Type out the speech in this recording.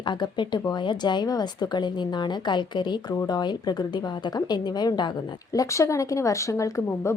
അകപ്പെട്ടുപോയ ജൈവ വസ്തുക്കളിൽ നിന്നാണ് കൽക്കരി, ക്രൂഡ് ഓയിൽ, പ്രകൃതിവാതകം എന്നിവയുണ്ടാകുന്നത്. ലക്ഷക്കണക്കിന് വർഷങ്ങൾക്ക് മുമ്പ്.